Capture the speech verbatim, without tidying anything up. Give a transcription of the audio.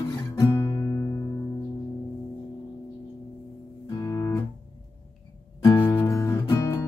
(no speech)